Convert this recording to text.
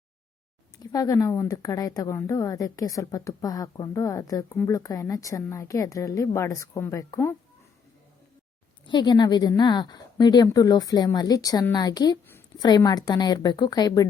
ಇವಾಗ ನಾವು ಒಂದು ಕಡಾಯಿ ತಗೊಂಡು ಅದಕ್ಕೆ ಸ್ವಲ್ಪ ತುಪ್ಪ ಹಾಕ್ಕೊಂಡು ಅದು ಕುಂಬಳಕಾಯಿನ ಚೆನ್ನಾಗಿ ಅದರಲ್ಲಿ ಬಾಡಿಸ್ಕೊಬೇಕು. ಹೀಗೆ ನಾವು ಇದನ್ನು medium to low ಫ್ಲೇಮಲ್ಲಿ ಚೆನ್ನಾಗಿ ಫ್ರೈ ಮಾಡ್ತಾನೆ ಇರಬೇಕು. ಕೈ ಬಿಡ.